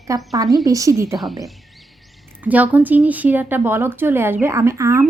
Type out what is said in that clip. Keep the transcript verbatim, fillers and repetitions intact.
Cup পানি বেশি দিতে হবে। যখন চিনি শিরাটা বলক চলে আসবে, আমি আম।